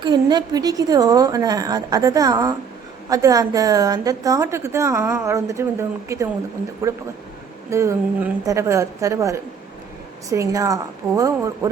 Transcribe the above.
என்ன பிடிக்குதோ அதை தான் அது அந்த அந்த தாட்டுக்கு தான் அவர் வந்துட்டு இந்த முக்கியத்துவம் வந்து கொடுப்ப வந்து தருவார். சரிங்களா? அப்போது ஒரு.